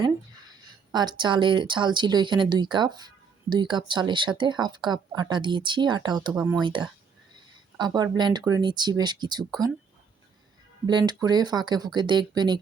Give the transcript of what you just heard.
আর চাল ছিল এখানে 2 কাপ, 2 কাপ চালের সাথে হাফ কাপ আটা দিয়েছি, আটা অথবা ময়দা। আবার ব্লেন্ড করে নিচ্ছি বেশ কিছুক্ষণ। ব্লেন্ড করে ফাঁকে ফুঁকে দেখবেন।